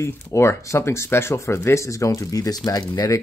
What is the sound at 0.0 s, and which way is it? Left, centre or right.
Speech, left.